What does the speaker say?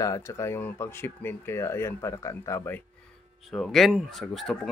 At saka yung pag-shipment, kaya ayan pa nakaantabay. So again, sa gusto pong